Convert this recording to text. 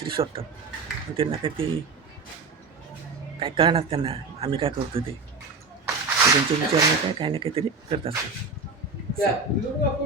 शोधतात, पण त्यांना काय ते काय कळणार त्यांना आम्ही काय करतो ते. त्यांच्या विचाराने काय काय ना काहीतरी करत असतात.